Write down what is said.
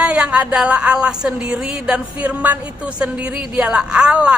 Yang adalah Allah sendiri dan firman itu sendiri dialah Allah.